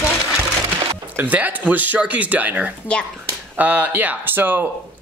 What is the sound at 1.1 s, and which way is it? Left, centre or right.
Speech, right.